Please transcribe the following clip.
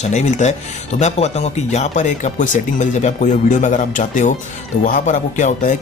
नहीं मिलता है। तो मैं आपको बताऊंगा कि यहाँ पर एक आपको सेटिंग मिल जाए, आपको ये वीडियो में अगर आप जाते हो तो वहाँ पर आपको क्या होता है।